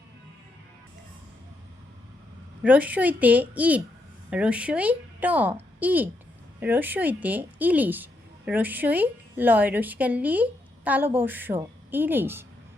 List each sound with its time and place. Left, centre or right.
2.6 s a woman's voice: centre